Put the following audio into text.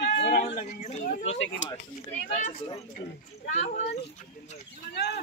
Rahul.